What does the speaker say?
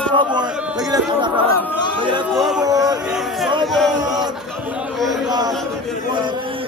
Scoreboard. Look at that scoreboard. Look at that scoreboard. Scoreboard.